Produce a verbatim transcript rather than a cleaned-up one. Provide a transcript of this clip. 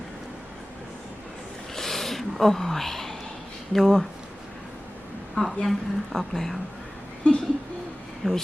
โอ้ย ดู ออกยังคะ ออกแล้ว ดู